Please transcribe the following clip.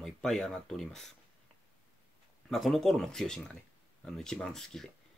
もいっぱい上がっております。まあ、この頃の剛がね、一番好きで。